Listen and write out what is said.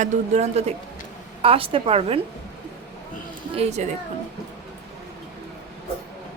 দূর দূরান্ত থেকে আসতে পারবেন। এই যে দেখুন।